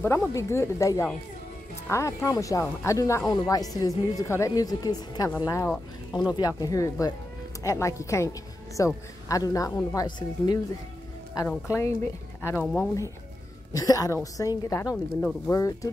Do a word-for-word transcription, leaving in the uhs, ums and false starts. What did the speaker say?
But I'm gonna be good today, y'all. I promise y'all, I do not own the rights to this music, 'cause that music is kinda loud. I don't know if y'all can hear it, but act like you can't. So I do not own the rights to this music. I don't claim it. I don't want it. I don't sing it. I don't even know the word to